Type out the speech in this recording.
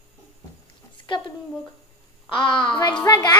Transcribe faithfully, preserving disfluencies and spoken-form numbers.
Escapa de minha boca. Ah. Vai devagar.